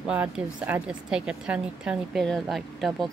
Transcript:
What I do is I just take a tiny, tiny bit of like double.